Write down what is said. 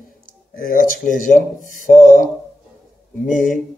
Açıklayacağım. Fa, mi,